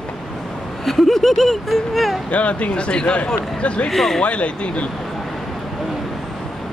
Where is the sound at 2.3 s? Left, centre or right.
Left.